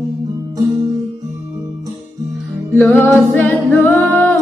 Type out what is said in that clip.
Lost and